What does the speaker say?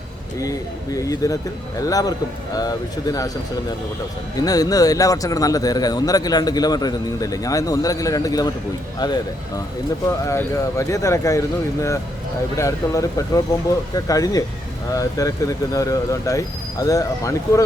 ഈ ദിനത്തിൽ എല്ലാവർക്കും വിഷുദിനാശംസകൾ നേർന്നുകൊണ്ട് അവസാനം. ഇന്ന് എല്ലാ വർഷം കൂടെ നല്ല തിരക്കായിരുന്നു. 1.5 കിലോ 2 കിലോമീറ്റർ നീണ്ടില്ലേ? ഞാൻ ഇന്ന് 1.5 കിലോ 2 കിലോമീറ്റർ പോയി. അതെ അതെ, ഇന്നിപ്പോൾ വലിയ തിരക്കായിരുന്നു. ഇന്ന് ഇവിടെ അടുത്തുള്ളൊരു പെട്രോൾ പമ്പ് ഒക്കെ കഴിഞ്ഞ് തിരക്ക് നിൽക്കുന്ന ഒരു ഇതുണ്ടായി. അത് മണിക്കൂർ.